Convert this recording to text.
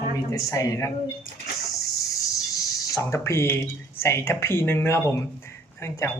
มีจะใส่นะ2 ทัพพีใส่อีกทัพพีหนึ่งนะครับผมเนื่องจาก